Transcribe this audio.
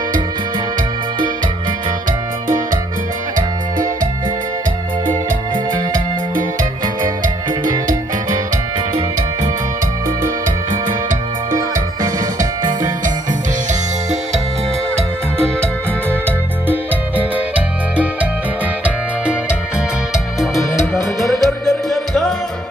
Corre, corre, corre, corre, corre, corre, corre.